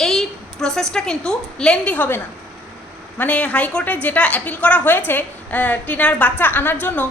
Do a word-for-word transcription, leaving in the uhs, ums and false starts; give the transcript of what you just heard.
এই প্রসেসটা কিন্তু লেন্দি হবে না। মানে হাইকোর্টে যেটা অ্যাপিল করা হয়েছে টিনার বাচ্চা আনার জন্য।